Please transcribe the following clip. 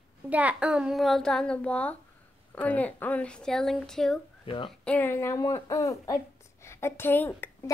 That rolls on the wall, on the ceiling too. Yeah. And I want a tank.